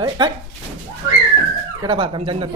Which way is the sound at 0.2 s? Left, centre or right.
Centre.